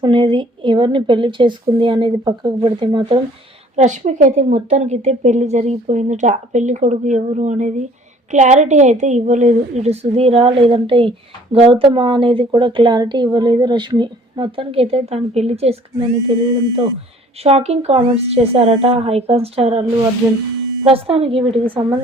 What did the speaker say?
చేసుకునేది, ఎవరిని పెళ్లి చేసుకుంది అనేది పక్కకు పెడితే మాత్రం రష్మిక అయితే మొత్తానికైతే పెళ్లి జరిగిపోయిందట. పెళ్లి కొడుకు ఎవరు అనేది క్లారిటీ అయితే ఇవ్వలేదు. ఇటు సుధీరా లేదంటే గౌతమ అనేది కూడా క్లారిటీ ఇవ్వలేదు రష్మి. మొత్తానికైతే తాను పెళ్లి చేసుకుందని తెలియడంతో షాకింగ్ కామెంట్స్ చేశారట ఐకాన్ స్టార్ అల్లు అర్జున్. ప్రస్తుతానికి వీటికి సంబంధించి.